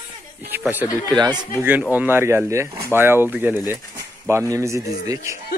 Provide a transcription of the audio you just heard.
İki paşa bir prens. Bugün onlar geldi. Bayağı oldu geleli. Bamyemizi dizdik.